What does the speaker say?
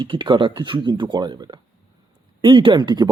Ticket কাটা কিছুই কিন্তু করা যাবে না। এই টাইমটিকে।